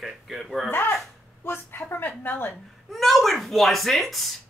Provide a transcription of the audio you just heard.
Okay, good. Where are we? That was peppermint melon. No, it wasn't!